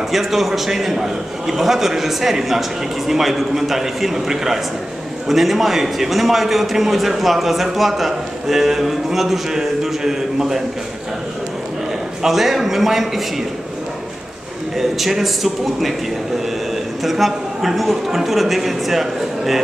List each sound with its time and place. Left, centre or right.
0.1 s a man's voice: centre
12.2 s a man's voice: centre
14.8 s a man's voice: centre
17.0 s a man's voice: centre